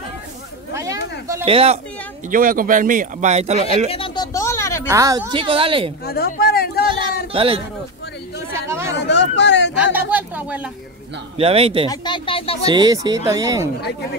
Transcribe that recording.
Vaya, queda, yo voy a comprar el mío. Va, ahí está quedan $2. Ah, chico, dale. A 2 por el dólar. Dale. Se acabaron. A 2 por el dólar. Anda vuelto, abuela. No. Ya 20. Ahí está, ahí está, ahí está. Sí, sí, está bien.